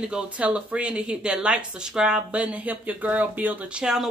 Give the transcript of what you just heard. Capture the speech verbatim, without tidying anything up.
To go tell a friend to hit that like, subscribe button and help your girl build a channel.